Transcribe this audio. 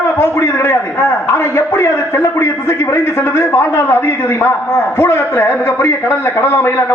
போகக்கூடியது கிடையாது. ஆனா எப்படி அது செல்லக்கூடிய திசைக்கு விரைந்து செல்லுது, வாழ்நாள் அதிகரிக்கிறது தெரியுமா? பூலகத்துல மிகப்பெரிய கடல்ல கடலாமையில.